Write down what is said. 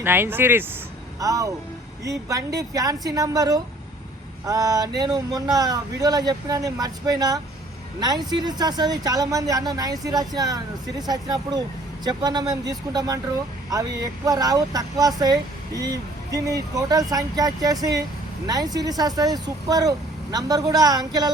9 series. ఆవ్. ఈ బండి ఫ్యాన్సీ నంబరు. నేను మొన్న వీడియోలో చెప్పినా, నేను మర్చిపోయినా. 9 సిరీస్ వస్తుంది. చాలా మంది అన్న 9 సిరీస్ వచ్చినప్పుడు చెప్పన్నా మేము తీసుకుంటామంటారు. అవి ఎక్కువ రావు, తక్కువ వస్తాయి. దీని టోటల్ సంఖ్య వచ్చేసి 9 సిరీస్ వస్తుంది. సూపర్ నంబర్ కూడా అంకెల.